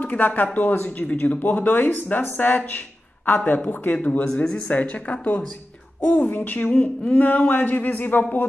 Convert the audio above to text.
Que dá 14 dividido por 2 dá 7. Até porque 2 vezes 7 é 14. O 21 não é divisível por